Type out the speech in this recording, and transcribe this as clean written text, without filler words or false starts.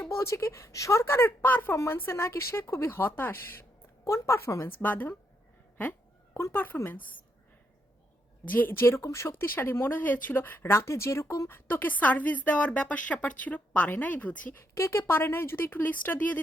বলছে কি সরকারের পারফরমেন্সে নাকি সে খুবই হতাশ। কোন পারফরমেন্স বাঁধন? হ্যাঁ, কোন পারফরমেন্স? যেরকম শক্তিশালী মনে হয়েছিল, রাতে যেরকম তোকে সার্ভিস দেওয়ার ব্যাপার স্যাপার ছিল, পারে নাই বুঝি? কে কে পারে নাই যদি একটু লিস্টটা দিয়ে।